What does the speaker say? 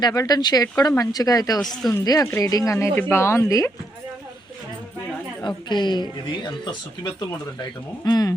Double tone shade కూడా మంచిగా అయితే వస్తుంది. ఆ గ్రేడింగ్ అనేది బాగుంది. ఓకే. ఇది ఎంత సుతిమెత్తగా ఉంటుందండి ఐటమ్.